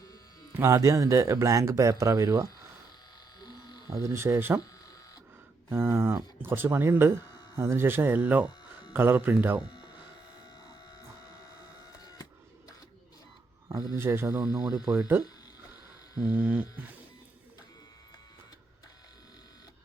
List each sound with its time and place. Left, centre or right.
0.5 s speech: right
3.4 s electric shaver: left
4.0 s speech: right
5.6 s speech: right
8.9 s a sound: right
13.7 s speech: right
14.3 s speech: centre
16.1 s a sound: centre